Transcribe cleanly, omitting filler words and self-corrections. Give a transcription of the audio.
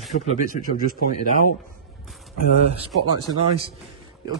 A couple of bits which I've just pointed out. Spotlights are nice. Little